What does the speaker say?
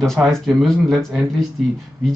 Das heißt, wir müssen letztendlich die